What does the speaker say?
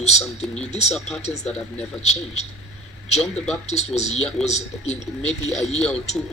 Something new. These are patterns that have never changed. John the Baptist was in maybe a year or two.